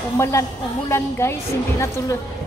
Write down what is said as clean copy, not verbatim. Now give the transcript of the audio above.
Umulan, umulan guys, hindi na tuloy.